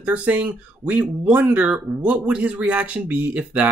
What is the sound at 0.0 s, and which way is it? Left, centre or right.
Speech, right.